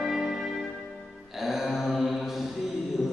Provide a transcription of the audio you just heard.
And feel.